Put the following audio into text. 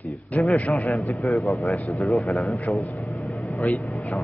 J'aime mieux changer un petit peu, quoi, que rester toujours faire la même chose. Oui.